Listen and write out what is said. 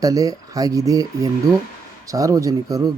ಆಗಿದೆ ಎಂದು ಸಾರ್ವಜನಿಕರು.